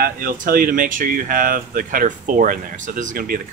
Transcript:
It'll tell you to make sure you have the cutter 4 in there. So this is going to be the